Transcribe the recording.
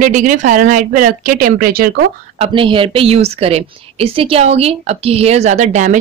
Degree Fahrenheit पे रख के टेम्परेचर को अपने हेयर पे यूज़ करें। इससे क्या होगी, आपकी हेयर ज़्यादा डैमेज।